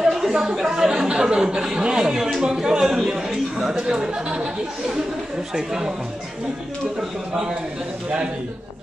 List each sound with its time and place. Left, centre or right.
0.0 s speech: centre
3.8 s speech: centre
7.0 s speech: centre